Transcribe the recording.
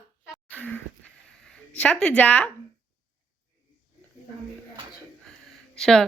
সাথে যা। সর।